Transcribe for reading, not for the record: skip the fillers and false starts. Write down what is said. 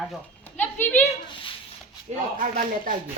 જો. ને પીબી. એ કાલ બાર લેતા આવજો.